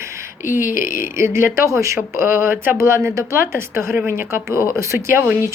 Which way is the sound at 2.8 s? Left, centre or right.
Right.